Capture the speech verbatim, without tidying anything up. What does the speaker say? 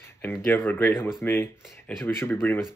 and give her a great home with me, and she'll be, she'll be breeding with